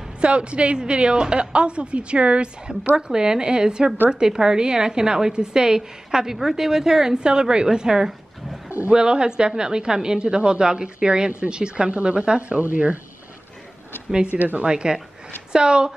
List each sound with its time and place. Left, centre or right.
0.2 s a woman's voice: right
14.3 s a woman's voice: right
14.6 s a woman's voice: right